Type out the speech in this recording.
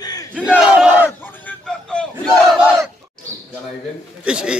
জিন্দাবাদ। জানাইবেন।